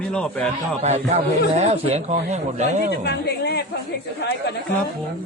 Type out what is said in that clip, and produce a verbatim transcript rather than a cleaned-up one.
นี่ล่อแปดเก้า แปดเก้าเพลงแล้วเสียงคอแห้งหมดแล้ว ที่จะฟังเพลงแรกฟังเพลงสุดท้ายก่อนนะคะ ครับผม